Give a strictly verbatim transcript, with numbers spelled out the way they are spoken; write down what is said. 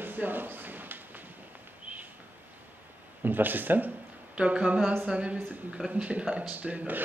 Ist ja auch so. Und was ist das? Da kann man seine Visitenkarten hineinstellen.